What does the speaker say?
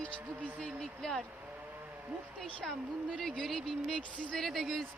Bu güzellikler muhteşem, bunları görebilmek, sizlere de.